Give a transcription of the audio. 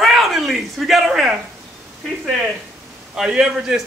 Round at least. We got around. He said, are you ever just